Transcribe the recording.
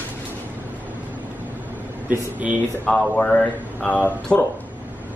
This is our toro.